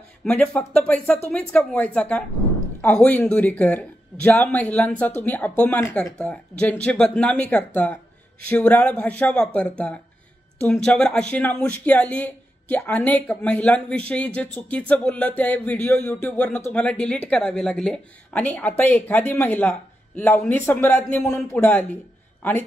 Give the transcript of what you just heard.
म्हणजे फक्त पैसा तुम्हीच कमवायचा का? अहो इंदुरीकर, ज्या महिलांचा तुम्ही अपमान करता, ज्यांची बदनामी करता, शिवराळ भाषा वापरता, तुमच्यावर अशी नामुष्की आली की अनेक महिलांविषयी जे चुकीचं बोललं ते व्हिडिओ यूट्यूबवरनं तुम्हाला डिलीट करावे लागले. आणि आता एखादी महिला लावणी सम्राज्ञी म्हणून पुढे आली आणि